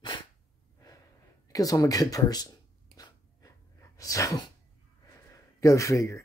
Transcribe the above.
Because I'm a good person. So, go figure.